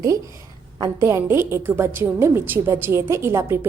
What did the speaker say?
అంతే అండి, ఎగ్ బజ్జీ ఉండి మిర్చి బజ్జీ అయితే ఇలా ప్రిపేర్.